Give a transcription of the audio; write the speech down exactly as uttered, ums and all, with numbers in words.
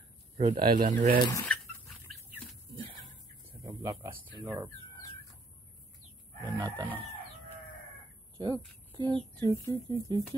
Rhode Island Red. Saka Black Australorp. Yan natin na.